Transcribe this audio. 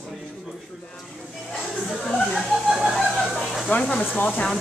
Going from a small town.